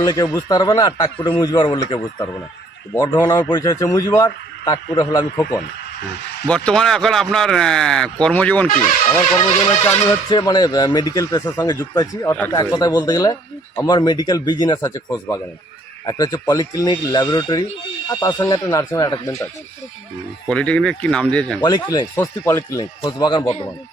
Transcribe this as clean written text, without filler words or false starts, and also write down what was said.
বললে কেউ বুঝতে পারবে না, আর টাকপুরে মুজিবার বললে কেউ বুঝতে পারবে না। বর্ধমান আমার পরিচয় হচ্ছে মুজিবার, টাকপুরে হলো আমি খোকন। বর্তমানে এখন আপনার কর্মজীবন কি? আমার কর্মজীবন হচ্ছে আমি হচ্ছে মানে মেডিকেল পেশার সঙ্গে যুক্ত আছি। অর্থাৎ এক কথায় বলতে গেলে আমার মেডিকেল বিজনেস আছে খোসবাগানে। একটা হচ্ছে পলিক্লিনিক, ল্যাবরেটরি, আর তার সঙ্গে একটা নার্সিং অ্যাটাচমেন্ট আছে। পলিটেকনিক কি নাম দিয়েছেন? পলিক্লিনিক, স্বস্তি পলিক্লিনিক, খোসবাগান, বর্ধমান।